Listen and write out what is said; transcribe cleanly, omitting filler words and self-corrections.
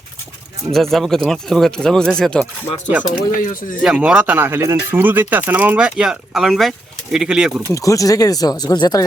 যাবো কে তোমার, যাবো কে তো, যাবো যাইছে তো। মাছ তো সবাই ভাই হচ্ছে। ইয়া মরাতা না, খালি দেন শুরু দিতে আছে না মামুন ভাই, ইয়া আলামিন ভাই, এটি খালি ইয়া করুন। তুমি খুলছি রেখে দিছো, যেটা।